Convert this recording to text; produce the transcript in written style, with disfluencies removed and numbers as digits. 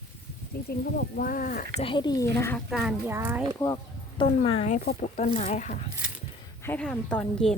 จริงๆเขาบอกว่าจะให้ดีนะคะ การย้ายพวกต้นไม้พวกปลูกต้นไม้ค่ะ ให้ทำตอนเย็น